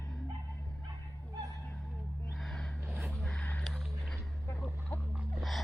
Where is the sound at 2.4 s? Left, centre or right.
Centre.